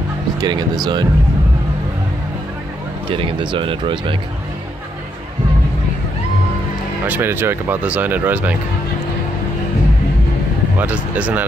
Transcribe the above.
Just getting in the zone. Getting in the zone at Rosebank. I just made a joke about the zone at Rosebank. Isn't that